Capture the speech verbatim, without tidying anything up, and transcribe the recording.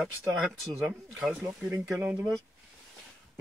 Herbst da halt zusammen, Kreislauf geht in den Keller und sowas.